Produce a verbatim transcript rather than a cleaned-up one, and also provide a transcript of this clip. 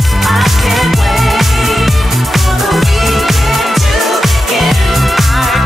I can't wait for the weekend to begin.